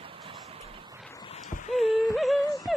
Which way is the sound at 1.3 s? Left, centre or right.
Left.